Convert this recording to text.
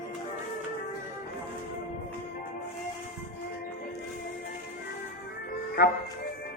ครับ